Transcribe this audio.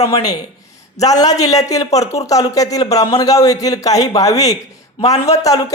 प्रमाणे जालना जिल्ह्यातील परतूर तालुक्यातील ब्राह्मणगाव येथील काही भाविक मानवत तालुक्यात.